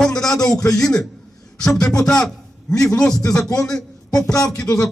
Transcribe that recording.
Верховна Рада України, щоб депутат міг вносити закони, поправки до законів.